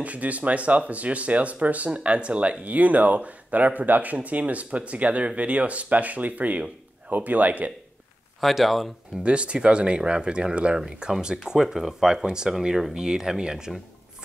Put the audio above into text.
Introduce myself as your salesperson and to let you know that our production team has put together a video especially for you. Hope you like it. Hi, Dallin. This 2008 Ram 1500 Laramie comes equipped with a 5.7 liter V8 Hemi engine,